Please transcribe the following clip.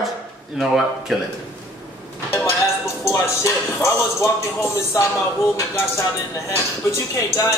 You know what? Kill it. My ass before I shit. I was walking home inside my room and got shot in the head. But you can't die.